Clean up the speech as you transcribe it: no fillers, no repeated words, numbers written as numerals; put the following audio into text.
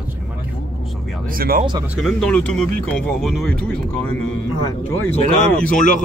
Patrimoine qu'il faut sauvegarder. C'est marrant ça, parce que même dans l'automobile, quand on voit Renault et tout, ils ont quand même, tu vois, ils ont quand même, ils ont leur.